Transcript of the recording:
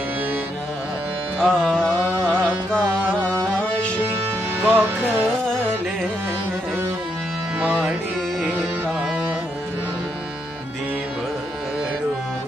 આકાશી ગોખલે માડી તારો દીવડો.